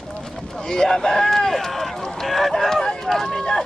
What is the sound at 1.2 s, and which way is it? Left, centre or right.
Run, centre.